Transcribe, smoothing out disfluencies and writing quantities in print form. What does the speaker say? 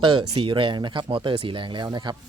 เตอร์ 4 แรงนะครับ มอเตอร์ 4 แรงแล้วนะครับ